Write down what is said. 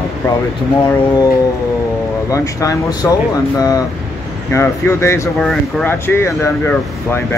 Probably tomorrow lunchtime or so, and a few days over in Karachi, and then we are flying back.